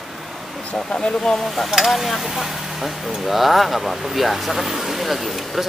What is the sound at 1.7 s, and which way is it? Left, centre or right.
Speech, centre.